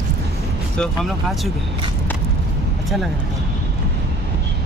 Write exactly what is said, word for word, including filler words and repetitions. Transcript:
तो हम लोग आ चुके हैं, अच्छा लग रहा है।